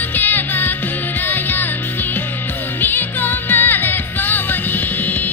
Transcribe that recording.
けば暗闇に飲み込まれそうに。